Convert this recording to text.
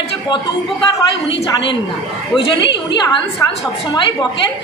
যে কত উপকার হয় উনি জানেন না, ওই জন্যই উনি আনসান সবসময় বকেন।